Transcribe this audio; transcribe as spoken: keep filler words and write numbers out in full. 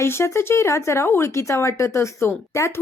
आयशाचा चेहरा जरा ओळखीचा वाटत असतो. त्या.